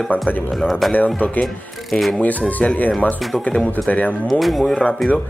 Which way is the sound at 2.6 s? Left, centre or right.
Left.